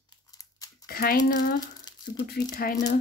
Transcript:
Keine, so gut wie keine.